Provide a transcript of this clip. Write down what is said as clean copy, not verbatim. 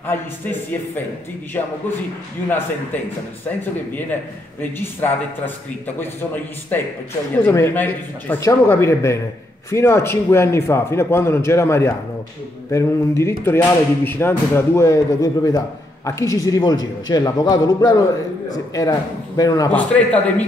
Ha gli stessi effetti, diciamo così, di una sentenza, nel senso che viene registrata e trascritta. Questi sono gli step, cioè gli adempimenti successivi. Facciamo capire bene, fino a 5 anni fa, fino a quando non c'era Mariano, per un diritto reale di vicinanza tra due proprietà, a chi ci si rivolgeva? Cioè l'avvocato Lubrano era per una parte. Costretta.